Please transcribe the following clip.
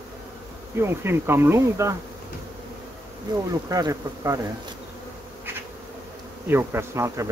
E un film cam lung, dar e o lucrare pe care eu personal trebuie.